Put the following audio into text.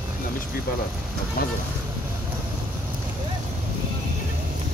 إحنا مش ببلد، إحنا بمزرعة.